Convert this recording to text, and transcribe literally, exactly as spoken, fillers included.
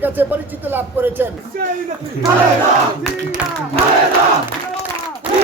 কাছে পরিচিত লাভ করেছেন।